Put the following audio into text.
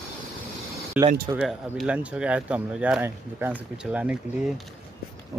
Lunch हो गया, अभी लंच हो गया है तो हम लोग जा रहे हैं दुकान से कुछ लाने के लिए।